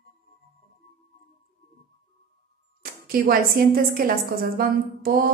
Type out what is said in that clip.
Que igual sientes que las cosas van poco